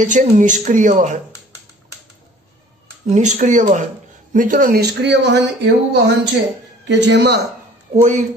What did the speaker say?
છે નિષ્ક્રિય વહન. નિષ્ક્રિય વહન મિત્રો, નિષ્ક્રિય વહન એવું વહન છે કે જેમાં કોઈ